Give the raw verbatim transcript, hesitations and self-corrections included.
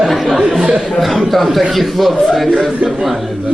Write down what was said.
Там, там такі хлопці якраз нормальні. Да.